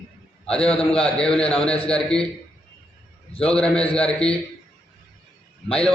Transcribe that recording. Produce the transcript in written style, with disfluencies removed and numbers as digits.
అదేవిధంగా దేవినేని అవినాష్ గారికి, జోగి రమేష్ గారికి, మైల.